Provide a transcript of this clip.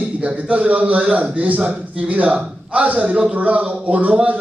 Que está llevando adelante esa actividad, haya del otro lado o no haya.